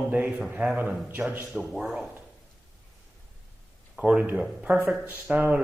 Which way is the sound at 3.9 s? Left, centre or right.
Centre.